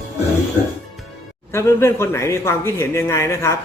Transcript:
ถ้าเพื่อนๆคนไหนมีความคิดเห็นยังไงนะครับ